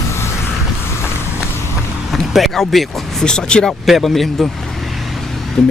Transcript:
Vamos pegar o beco. Fui só tirar o peba mesmo do